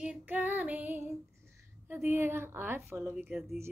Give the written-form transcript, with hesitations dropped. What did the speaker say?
Comment कर दीजिएगा और फॉलो भी कर दीजिए।